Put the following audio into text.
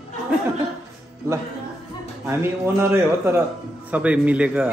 ल हामी ओनरै हो तर सबै मिलेको।